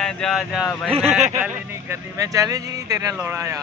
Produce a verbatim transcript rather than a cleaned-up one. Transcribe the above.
जा जा भाई, मैं गल ही नहीं करनी, मैं चैलेंज ही नहीं तेरे नाल लाना यार।